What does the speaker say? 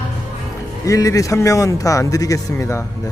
일일이 설명은 다 안 드리겠습니다. 네.